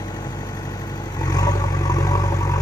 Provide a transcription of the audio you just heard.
(no speech)